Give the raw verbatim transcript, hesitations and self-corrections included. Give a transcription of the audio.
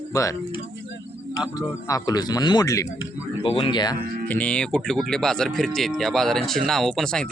बर. अकलूज. अकलूज म्हणून मोडली. बघून घ्या, ह्याने कुठले कुठले बाजार फिरतेत, या बाजारांची नावं पण सांगितली.